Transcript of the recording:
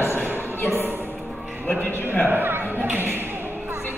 Yes. What did you have? Nothing.